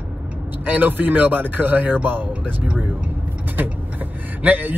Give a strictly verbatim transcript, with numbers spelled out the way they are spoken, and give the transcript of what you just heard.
Ain't no female about to cut her hair bald. Let's be real. Now,